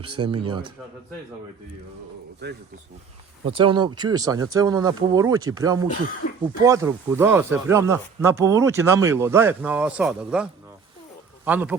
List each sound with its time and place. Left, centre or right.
0.0 s speech: centre
2.4 s speech: right
3.4 s speech: centre